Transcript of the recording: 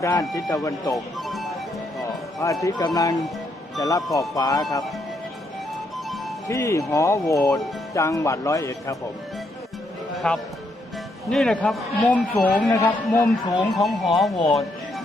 ด้านทิศตะวันตก ก็พระอาทิตย์กำลังจะรับขอบฟ้าครับ ที่หอโหวดจังหวัดร้อยเอ็ดครับผม ครับ นี่แหละครับมุมสูงนะครับ มุมสูงของหอโหวด